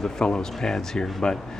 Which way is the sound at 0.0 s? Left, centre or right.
Centre.